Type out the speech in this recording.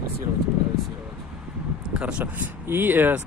Прогрессировать и прогрессировать. Хорошо. І